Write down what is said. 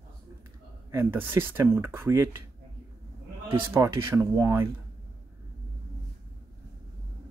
And the system would create this partition while.